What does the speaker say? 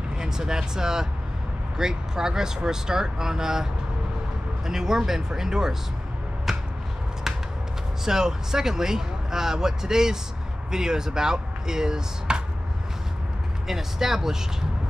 And so that's great progress for a start on a new worm bin for indoors. So secondly, what today's video is about is an established